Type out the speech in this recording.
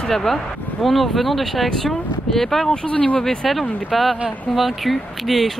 Là-bas. Bon, nous revenons de chez Action. Il n'y avait pas grand chose au niveau vaisselle, on n'était pas convaincus. Pris des choses.